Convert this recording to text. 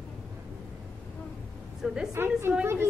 So this one is going to